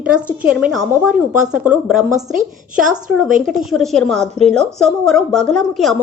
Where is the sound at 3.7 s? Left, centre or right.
Centre.